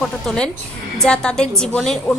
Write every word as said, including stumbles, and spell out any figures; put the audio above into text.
Photo তোলেন, যা তাদের জীবনের।